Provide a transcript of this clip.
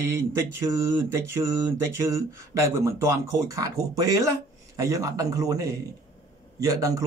បន្តិចឈឺបន្តិចឈឺបន្តិចឈឺ ដែលវាមិនទាន់ខូចខាតហួសពេល ហើយយើងអត់ដឹងខ្លួនទេ យើងដឹងខ្លួន។